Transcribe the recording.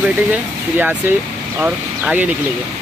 बैठेंगे, फिर यहाँ से और आगे निकलेंगे।